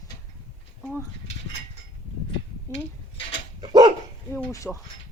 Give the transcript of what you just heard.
О. І усьо.